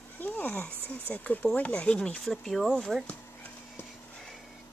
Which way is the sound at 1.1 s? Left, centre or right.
Left.